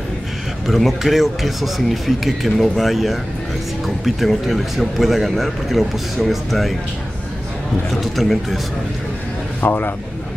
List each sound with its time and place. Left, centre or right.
0.7 s a man's voice: centre
7.9 s a man's voice: centre
9.6 s a man's voice: left